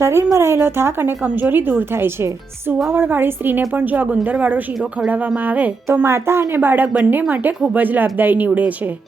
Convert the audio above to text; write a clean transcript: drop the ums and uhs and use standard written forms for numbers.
શરીરમાં રહેલો થાક અને કમજોરી દૂર થાય છે. સુવાવડવાળી સ્ત્રીને પણ જો આ ગુંદરવાળો શીરો ખવડાવવામાં આવે તો માતા અને બાળક બંને માટે ખૂબ જ લાભદાયી નીવડે છે.